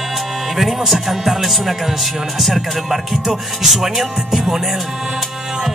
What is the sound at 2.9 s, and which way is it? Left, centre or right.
Music, centre.